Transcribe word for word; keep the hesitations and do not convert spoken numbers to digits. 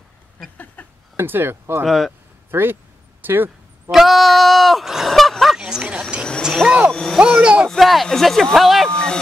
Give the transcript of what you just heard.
One, two. Hold on. Uh, Three, two, one. Go! Oh! Oh no! What's that? Is that your propeller?